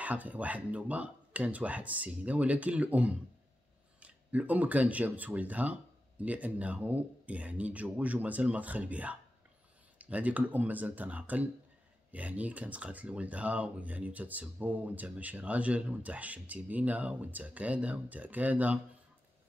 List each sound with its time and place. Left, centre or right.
0.0 s speech: right